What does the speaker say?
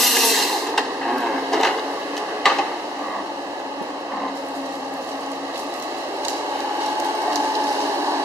(no speech)